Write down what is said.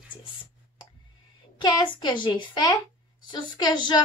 10. Qu'est-ce que j'ai fait? Sur ce que je